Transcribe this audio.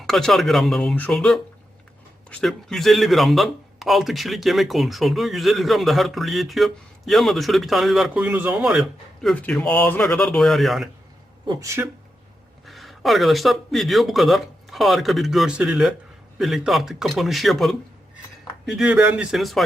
Kaçar gramdan olmuş oldu? İşte 150 gramdan 6 kişilik yemek olmuş oldu. 150 gram da her türlü yetiyor. Yanına da şöyle bir tane biber koyduğunuz zaman var ya, öf diyelim, ağzına kadar doyar yani. O kişi. Arkadaşlar, video bu kadar. Harika bir görseliyle birlikte artık kapanışı yapalım. Videoyu beğendiyseniz